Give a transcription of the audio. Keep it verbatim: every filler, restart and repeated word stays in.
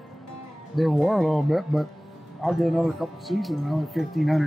They wore a little bit, but I'll get another couple seasons, another fifteen hundred.